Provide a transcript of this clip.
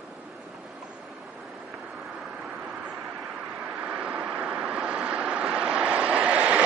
(no speech)